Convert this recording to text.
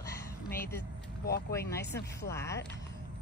Made the walkway nice and flat.